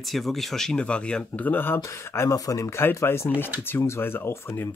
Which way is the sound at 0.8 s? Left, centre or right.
Left.